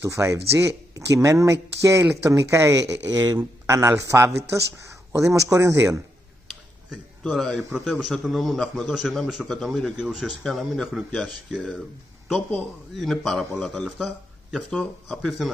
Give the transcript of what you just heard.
Του 5G κειμένουμε και ηλεκτρονικά αναλφάβητος ο Δήμος Κορινθίων. Τώρα η πρωτεύουσα του νομού να έχουμε δώσει 1,5 εκατομμύριο και ουσιαστικά να μην έχουν πιάσει και τόπο, είναι πάρα πολλά τα λεφτά. Γι' αυτό απίφθηνα.